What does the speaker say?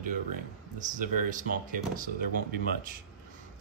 Do a ring. This is a very small cable, so there won't be much.